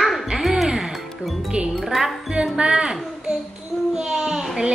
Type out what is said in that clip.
กุ้งกิ่งรักเพื่อนบ้าน เป็น